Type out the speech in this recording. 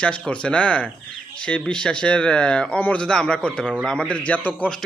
বিশ্বাস করছে না, সেই বিশ্বাসের অমর্যাদা আমরা করতে পারবো না। আমাদের যত কষ্ট।